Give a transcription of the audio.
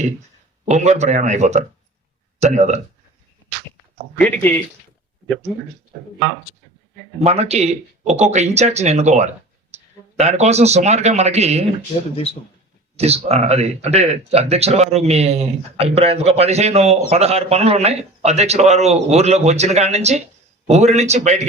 ఒంగోలు ప్రయాణం అయిపోతారు. ధన్యవాదాలు. వీటికి మనకి ఒక్కొక్క ఇన్ఛార్జిని ఎన్నుకోవాలి. దానికోసం సుమారుగా మనకి అది అంటే అధ్యక్షుల వారు మీ అభిప్రాయం ఒక 15-16 పనులు ఉన్నాయి. అధ్యక్షుల వారు ఊరిలోకి వచ్చిన కాడి నుంచి ఊరి నుంచి బయటికి.